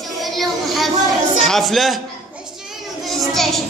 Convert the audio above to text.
لهم حفلة. حفلة؟ اشتري لهم بلاي ستيشن.